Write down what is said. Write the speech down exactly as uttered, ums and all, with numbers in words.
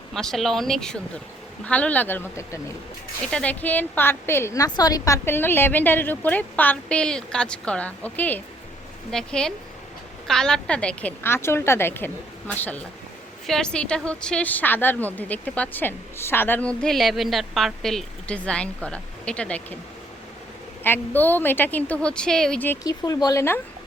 মাশাআল্লাহ অনেক সুন্দর, ভালো লাগার মতো একটা নীল। এটা দেখেন পার্পেল না, সরি পার্পেল না, ল্যাভেন্ডারের উপরে পার্পেল কাজ করা। ওকে, দেখেন কালারটা দেখেন, আঁচলটা দেখেন, মাশাআল্লাহ। ফিয়ার্স, এটা হচ্ছে সাদার মধ্যে, দেখতে পাচ্ছেন সাদার মধ্যে lavender purple design করা। এটা দেখেন একদম, এটা কিন্তু হচ্ছে ওই যে কি ফুল বলে না,